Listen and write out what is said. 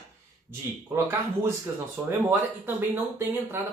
de colocar músicas na sua memória e também não tem entrada.